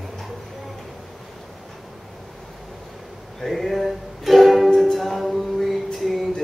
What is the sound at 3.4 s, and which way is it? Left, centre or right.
Ukulele, centre.